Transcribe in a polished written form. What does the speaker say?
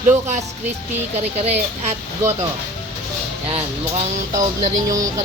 Lucas Crispy Kare-Kare at Goto. Yan, mukhang tawag na rin yung